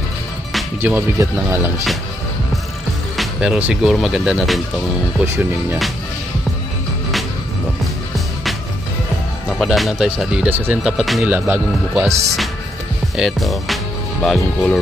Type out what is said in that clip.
Medyo mabigat na nga lang siya. Pero siguro maganda na rin tong cushioning niya. Diba? Napadaan lang tayo sa Adidas kasi yung tapat nila bagong bukas. Ito, bagong color.